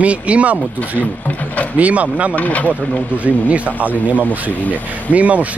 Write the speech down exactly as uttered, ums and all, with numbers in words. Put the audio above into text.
Mi imamo dužinu puteva, mi imamo, nama nije potrebno u dužini ništa, ali nemamo širine. Mi imamo širinu.